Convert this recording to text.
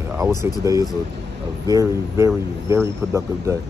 I would say today is a very, very, very productive day.